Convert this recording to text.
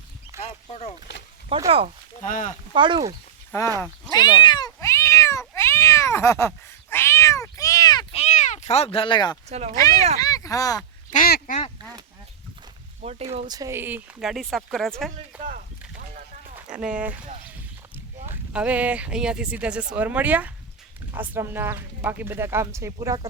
હા, photo. Photo. હા. પાડું. હા. ચલો. सब धर। ચલો, હો ગયા. હા. મોટી વહુ છે એ ગાડી સાફ કરે છે અને હવે અહીંયાથી સીધા જશું અરમડિયા આશ્રમના બાકી બધા કામ છે એ પૂરા.